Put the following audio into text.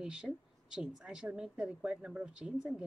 chains. I shall make the required number of chains and get.